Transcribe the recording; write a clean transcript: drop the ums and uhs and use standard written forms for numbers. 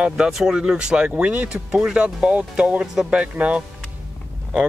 That's what it looks like. We need to push that bolt towards the back now.